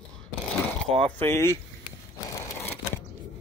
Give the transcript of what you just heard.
Coffee.